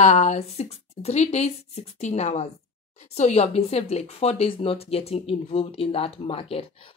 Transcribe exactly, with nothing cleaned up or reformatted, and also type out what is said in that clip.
Uh, six, three days, sixteen hours. So you have been saved like four days not getting involved in that market.